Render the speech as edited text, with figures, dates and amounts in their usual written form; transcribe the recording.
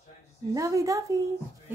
Lovey-dovey.